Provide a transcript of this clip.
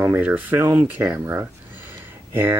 Film camera. And